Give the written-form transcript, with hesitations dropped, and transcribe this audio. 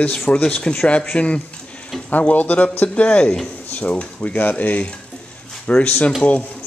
Is for this contraption I welded up today. So we got a very simple